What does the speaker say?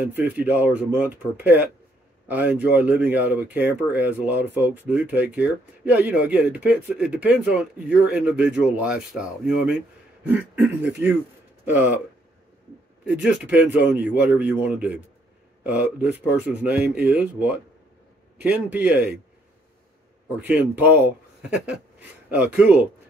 $50 a month per pet. I enjoy living out of a camper, as a lot of folks do. Take care. Yeah, you know, again, it depends. It depends on your individual lifestyle. You know what I mean? If you, it just depends on you, whatever you want to do. This person's name is what? Ken P.A. Or Ken Paul. Cool.